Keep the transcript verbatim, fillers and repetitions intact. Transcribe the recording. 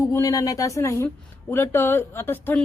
उगवून येणार नाहीत असं नाही, उलट आता थंड.